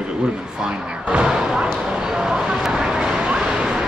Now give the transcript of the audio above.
It would have been fine there.